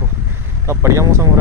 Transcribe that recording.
अब बढ़िया मौसम हो रहा।